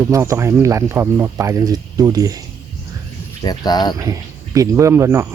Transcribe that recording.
ลูกน้องต้องให้มันหลันพร้อมเนาะปลาจังสิอยู่ดี แต่ตา ปิ่นเบิ่มแล้วเนาะ